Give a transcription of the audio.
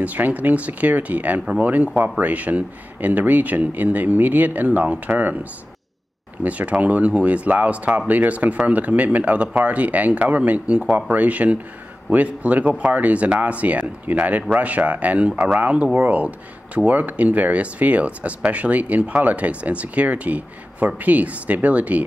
In strengthening security and promoting cooperation in the region in the immediate and long terms. Mr. Thongloun, who is Laos' top leader, confirmed the commitment of the party and government in cooperation with political parties in ASEAN, United Russia, and around the world to work in various fields, especially in politics and security, for peace, stability,